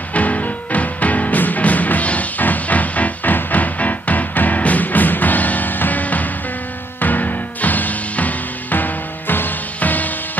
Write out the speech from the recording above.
(no speech)